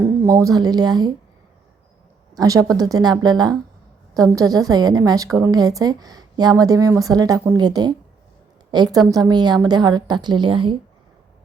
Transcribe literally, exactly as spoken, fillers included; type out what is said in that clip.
मऊ झालेली आहे. अशा पद्धतीने आपल्याला चमच्याच्या साहाय्याने मॅश करून घ्यायचं आहे. यामध्ये मी मसाले टाकून घेते. एक चमचा मी यामध्ये हळद टाकलेली आहे.